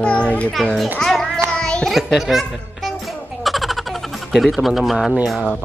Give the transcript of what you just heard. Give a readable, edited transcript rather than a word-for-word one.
Gitu. Jadi teman-teman ya.